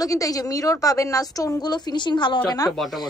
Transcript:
কিন্তু এই যে মিরর পাবেন না, স্টোন গুলো ফিনিশিং ভালো হবে না।